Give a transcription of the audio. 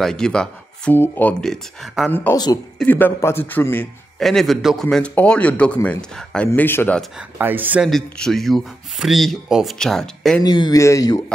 I give her full update. And also, if you buy property through me, any of your documents, all your documents, I make sure that I send it to you free of charge anywhere you